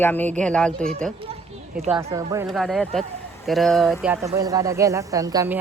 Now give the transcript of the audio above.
आम्ही घ्यायला आलतो इथं. इथं असं बैलगाड्या येतात, तर ते आता बैलगाड्या घ्यायला, कारण की आम्ही.